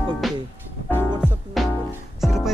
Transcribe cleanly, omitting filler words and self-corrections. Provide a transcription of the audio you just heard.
Okay. Your WhatsApp number? 05.